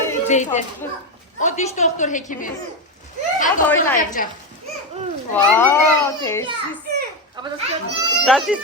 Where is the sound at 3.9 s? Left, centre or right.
Left.